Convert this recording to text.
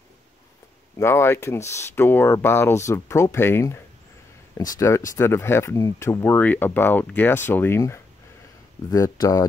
Now I can store bottles of propane instead of having to worry about gasoline that